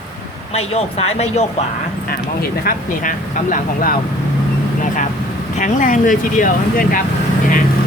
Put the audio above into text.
ไม่โยกซ้ายไม่โยกขวามองเห็นนะครับนี่ฮะค้ำหลังของเรา นะครับ แข็งแรงเลยทีเดียวเพื่อนๆครับนี่ฮะ